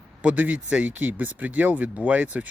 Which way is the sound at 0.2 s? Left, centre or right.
Right.